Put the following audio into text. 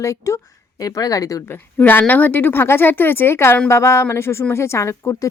একটু, এরপরে গাড়িতে উঠবে। রান্নাঘরটা একটু ফাঁকা ছাড়তে হয়েছে, কারণ বাবা মানে শ্বশুরমশাই চান করতে।